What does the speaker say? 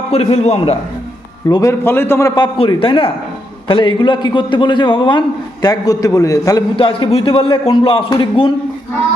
করে ফেলবো আমরা। লোভের ফলেই তো আমরা পাপ করি, তাই না? তাহলে এইগুলো কি করতে বলেছে ভগবান? ত্যাগ করতে বলেছে। তাহলে আজকে বুঝতে পারলে কোনগুলো আসরিক গুণ?